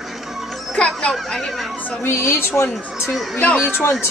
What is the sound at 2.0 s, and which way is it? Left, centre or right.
A woman's voice, left.